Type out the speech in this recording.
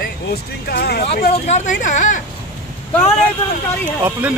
Posting कहाँ है? आप बेरोजगार नहीं ना है? कहाँ नहीं बेरोजगारी है? अपने।